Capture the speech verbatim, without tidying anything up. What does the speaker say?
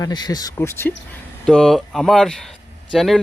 এখানে শেষ করছি। তো আমার চ্যানেল।